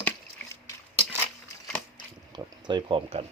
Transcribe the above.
ครับ ใส่พร้อมกัน